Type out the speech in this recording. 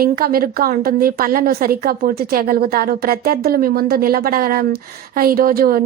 ఇంకా మెరుగ్గా ఉంటుంది. పనులను సరిగ్గా పూర్తి చేయగలుగుతారు. ప్రత్యర్థులు మీ ముందు నిలబడడం ఈరోజు.